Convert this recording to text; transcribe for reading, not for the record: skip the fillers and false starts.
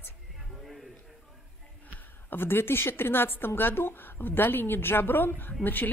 В 2013 году в долине Джаброн начались